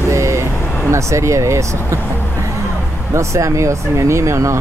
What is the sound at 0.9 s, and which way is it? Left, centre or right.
Speech, right.